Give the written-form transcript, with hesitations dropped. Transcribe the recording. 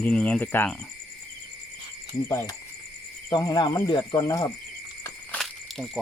ที่นี่ยังแต่กลาง ทิ้งไป ต้องให้น้ำมันเดือดก่อนนะครับ จังก